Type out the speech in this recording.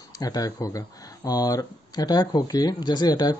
Attack होगा। और attack होके जैसे अटैक